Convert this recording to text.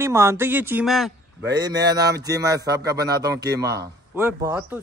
नहीं मानते ये चीमा है। भाई मेरा नाम चीमा है, सबका बनाता हूँ कीमा। वो बात तो।